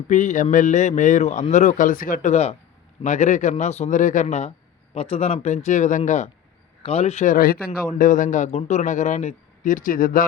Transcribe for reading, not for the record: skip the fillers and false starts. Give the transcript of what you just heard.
MP, MLA, mayor అందరూ కలిసికట్టుగా నగరీకరణ, సుందరీకరణ, పచ్చదనం పెంచే విధంగా, కాలుష్య రహితంగా ఉండే విధంగా గుంటూరు నగరాన్ని తీర్చిదిద్దాలి.